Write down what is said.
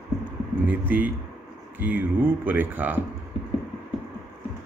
नीति की रूपरेखा।